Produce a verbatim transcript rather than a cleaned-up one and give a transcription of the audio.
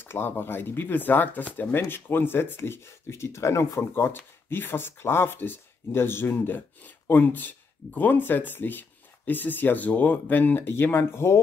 Sklaverei. Die Bibel sagt, dass der Mensch grundsätzlich durch die Trennung von Gott wie versklavt ist in der Sünde. Und grundsätzlich ist es ja so, wenn jemand hoch